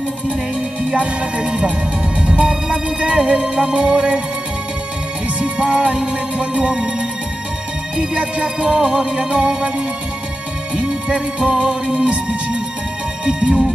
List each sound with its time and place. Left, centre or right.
1.4 s music: right
5.4 s music: right
8.0 s music: right
8.6 s music: right